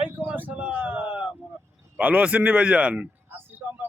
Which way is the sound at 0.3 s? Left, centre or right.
Right.